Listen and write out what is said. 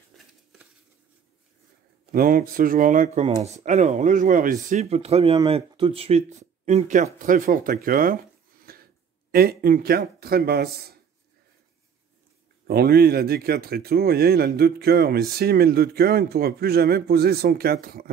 Donc ce joueur-là commence. Alors, le joueur ici peut très bien mettre tout de suite une carte très forte à cœur et une carte très basse. Alors lui, il a des 4 et tout, vous voyez, il a le 2 de cœur, mais s'il met le 2 de cœur, il ne pourra plus jamais poser son 4.